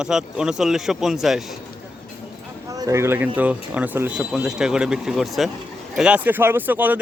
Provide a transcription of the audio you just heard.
অর্থাৎ 3950। তো এগুলো কিন্তু 3950 টাকা করে বিক্রি করছে। আজকে সর্বোচ্চ কত?